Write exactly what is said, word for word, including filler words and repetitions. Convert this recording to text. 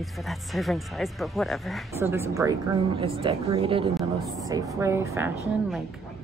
For that serving size, but whatever. So this break room is decorated in the most Safeway fashion, like.